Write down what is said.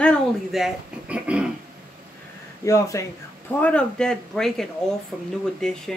Not only that, you know what I'm saying? Part of that breaking off from New Edition.